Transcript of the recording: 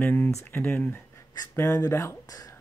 And then expand it out.